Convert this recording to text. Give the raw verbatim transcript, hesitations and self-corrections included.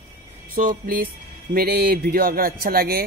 So please मेरे ये video अगर अच्छा लगे।